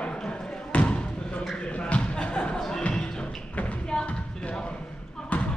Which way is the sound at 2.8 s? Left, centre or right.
Left.